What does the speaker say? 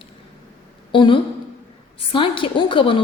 Onu sanki un.